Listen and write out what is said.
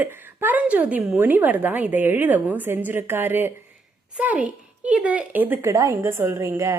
பரஞ்சோதி முனிவர் தான் இதை எழுதவும் செஞ்சிருக்காரு. சரி, இது எதுக்குடா இங்க சொல்றீங்க?